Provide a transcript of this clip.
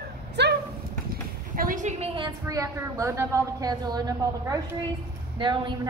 So at least you can be hands-free after loading up all the kids or loading up all the groceries. They don't even